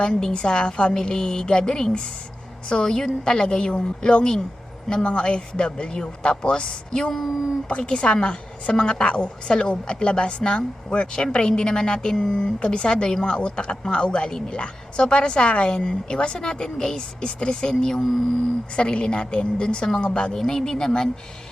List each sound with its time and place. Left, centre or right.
0.2 s a woman's voice: left